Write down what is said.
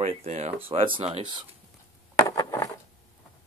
Right there, so that's nice.